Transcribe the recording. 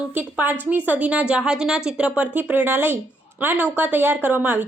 અંકિત 5મી સદીના જહાજના ચિત્ર પરથી પ્રેરણા લઈ આ નૌકા તૈયાર કરવામાં આવી.